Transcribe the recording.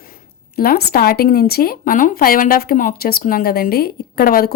ఇలా స్టార్టింగ్ నుంచి మనం 5.5కి మార్క్ చేసుకున్నాం కదండి, ఇక్కడ వరకు.